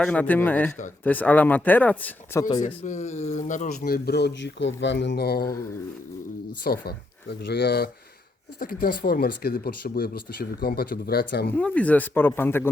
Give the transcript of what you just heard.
Tak, na tym Tak. To jest ala materac? Co to jest? Jakby narożny brodzik, wanno, sofa. Także ja... To jest taki Transformers, kiedy potrzebuję po prostu się wykąpać, odwracam. No widzę, sporo pan tego.